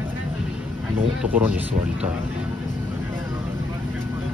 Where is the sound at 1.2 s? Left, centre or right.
Centre.